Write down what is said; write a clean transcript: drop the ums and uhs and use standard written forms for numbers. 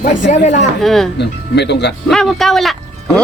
ไม่เสียเวลา เออ ไม่ตรงกัน มาบ่เก่าละ